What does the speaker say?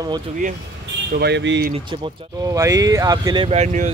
हो चुकी है। तो भाई अभी नीचे पहुंचा। तो भाई आपके लिए बैड न्यूज़।